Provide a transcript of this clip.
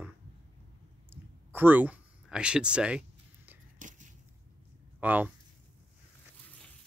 Crew, I should say. Well,